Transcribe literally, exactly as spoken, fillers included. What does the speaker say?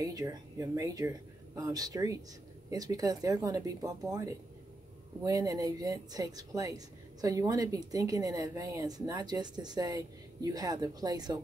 Major, your major um, streets, it's because they're gonna be bombarded when an event takes place. So you wanna be thinking in advance, not just to say you have the place of